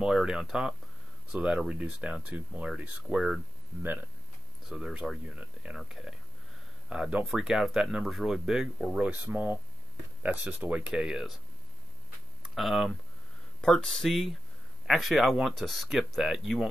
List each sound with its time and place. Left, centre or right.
0.0 s speech: centre
1.3 s speech: right
3.8 s speech: right
4.6 s speech: centre
6.9 s speech: centre
9.0 s speech: right
10.9 s speech: centre
12.4 s speech: centre
13.6 s speech: centre
14.0 s speech: centre